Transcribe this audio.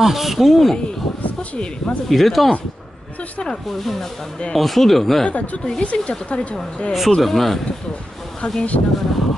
あ、そうなんだ。少し混ぜて入れた。そしたらこういう風になったんで。あ、そうだよね。ただちょっと入れすぎちゃうと垂れちゃうんで。そうだよね。ちょっと加減しながら。